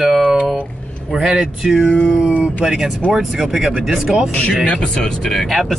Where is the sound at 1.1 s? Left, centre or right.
Centre.